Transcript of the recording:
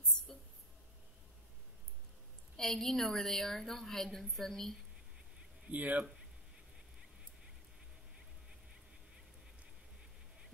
Egg, you know where they are. Don't hide them from me. Yep.